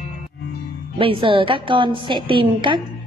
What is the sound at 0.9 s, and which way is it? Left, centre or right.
A woman's voice, right.